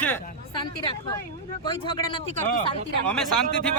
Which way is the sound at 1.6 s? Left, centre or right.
Centre.